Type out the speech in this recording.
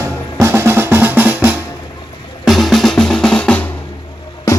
(no speech)